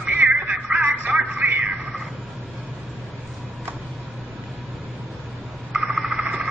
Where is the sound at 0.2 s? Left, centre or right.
Centre.